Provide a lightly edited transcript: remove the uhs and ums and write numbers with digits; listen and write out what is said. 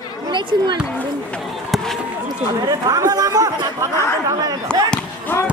एकछिन।